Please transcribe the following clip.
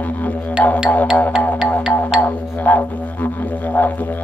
(no speech)